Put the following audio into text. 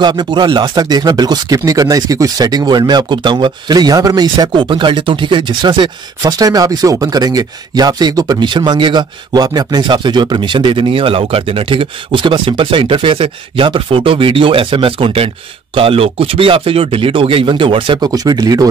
आपने पूरा लास्ट तक देखना, बिल्कुल स्किप नहीं करना। इसकी कोई सेटिंग वो एंड में आपको बताऊंगा। चलिए यहाँ पर मैं इस ऐप को ओपन कर लेता हूँ, ठीक है। जिस तरह से फर्स्ट टाइम आप इसे ओपन करेंगे या आपसे एक दो परमिशन मांगेगा, वो आपने अपने हिसाब से जो है परमिशन दे देनी है, अलाउ कर देना, ठीक है। उसके बाद सिंपल सा इंटरफेस है, यहाँ पर photo, video, SMS content का लो कुछ भी आपसे जो डिलीट हो गया, इवन के व्हाट्सएप का कुछ भी डिलीट हो।